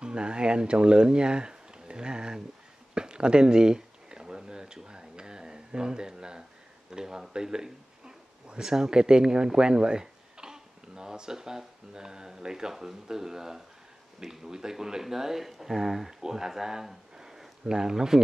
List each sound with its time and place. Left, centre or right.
0.0 s speech: right
2.9 s a sound: right
6.9 s a man's voice: centre